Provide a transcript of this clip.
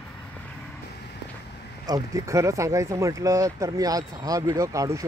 अगदी खरं सांगायचं म्हटलं तर मी आज हा व्हिडिओ काढू.